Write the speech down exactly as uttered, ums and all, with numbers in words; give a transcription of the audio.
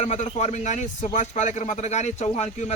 Method farming కానీ, Subhash Palekar method కానీ, Chauhan queue.